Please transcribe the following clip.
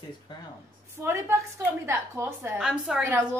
Crowns. $40 got me that corset. I'm sorry. That I wore.